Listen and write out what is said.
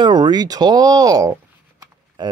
Very tall.